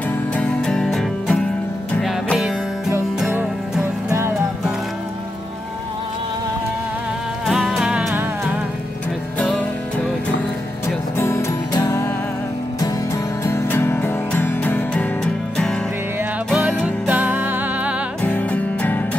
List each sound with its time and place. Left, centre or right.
0.6 s music: centre
7.4 s music: centre
8.1 s music: right
11.1 s music: left
13.1 s music: left
15.2 s music: centre
17.1 s music: right
18.2 s music: left